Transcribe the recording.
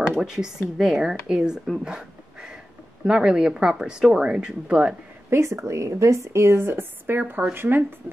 What you see there is not really a proper storage, but basically this is spare parchment.